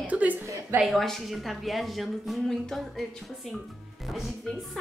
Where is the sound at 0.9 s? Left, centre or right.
Centre.